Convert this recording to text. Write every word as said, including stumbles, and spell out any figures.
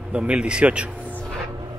dos mil dieciocho.